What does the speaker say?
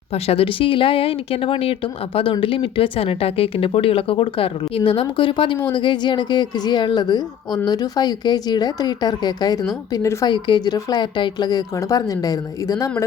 പക്ഷെ അതൊരു ശീലമായ എനിക്ക് തന്നെ പണി കിട്ടും. അപ്പോൾ അതുകൊണ്ട് ലിമിറ്റ് വെച്ചാണ് കേട്ടോ ആ കേക്കിന്റെ പൊടികളൊക്കെ കൊടുക്കാറുള്ളൂ. ഇന്ന് നമുക്കൊരു 13 kg cake ചെയ്യാനുള്ളത്. ഒന്നൊരു 5 kgയുടെ 3 ടയർ കേക്കായിരുന്നു. പിന്നെ ഒരു 5 kgയുടെ ഫ്ലാറ്റ് ആയിട്ടുള്ള കേക്കാണ് പറഞ്ഞിട്ടുണ്ടായിരുന്നത്. ഇത് നമ്മുടെ